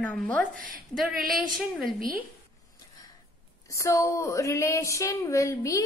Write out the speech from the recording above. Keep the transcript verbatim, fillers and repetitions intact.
Numbers, the relation will be, so relation will be.